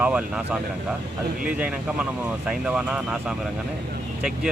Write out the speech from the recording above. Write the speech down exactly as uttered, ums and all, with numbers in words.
కావాలి నా సామిరంగా. అది రిలీజ్ అయినాక మనము సైంధవన నా సామిరంగానే చెక్.